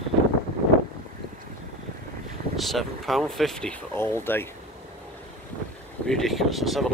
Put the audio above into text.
£7.50 for all day. Ridiculous. Let's have a